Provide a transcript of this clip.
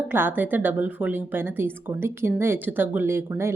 Cloth అయితే double folding పైన తీసుకోండి. కింద హెచ్చు తగ్గులు లేకుండా.